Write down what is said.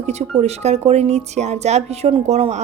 কিছু পরিষ্কার করে নিচ্ছি। আর যা ভীষণ গরম।